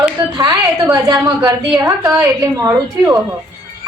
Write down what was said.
તો થાય, એ તો બજારમાં ગરદી હ કે એટલે મોડું થયું હ.